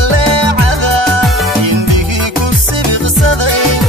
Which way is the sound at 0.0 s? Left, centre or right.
Right.